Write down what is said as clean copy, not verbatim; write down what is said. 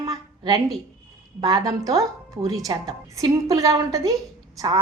రండి, బాదంతో పూరీ చేద్దాం. సింపుల్గా ఉంటుంది.